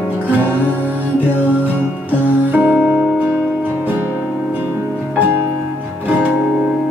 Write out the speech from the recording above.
가볍다.